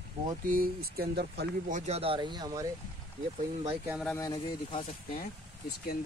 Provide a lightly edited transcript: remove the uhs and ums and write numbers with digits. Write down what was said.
बहुत ही इसके अंदर फल भी बहुत ज़्यादा आ रही हैं। हमारे ये फ़हीम भाई कैमरा मैन है जो ये दिखा सकते हैं इसके अंदर।